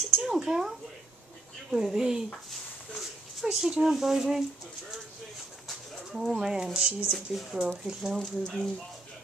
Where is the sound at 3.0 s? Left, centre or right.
Centre.